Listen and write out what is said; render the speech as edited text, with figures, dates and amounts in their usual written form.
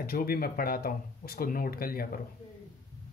जो भी मैं पढ़ाता हूँ उसको नोट कर लिया करो।